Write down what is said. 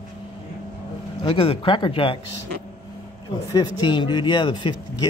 Look at the Cracker Jacks. 15, dude. Yeah, the 50.